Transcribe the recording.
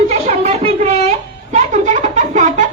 तुमचे 100 पिंजरे सर, तुमच्याकडे फक्त 7च.